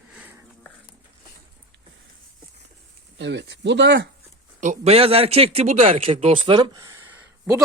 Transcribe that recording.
Evet. Bu da beyaz erkekti. Bu da erkek dostlarım. Bu da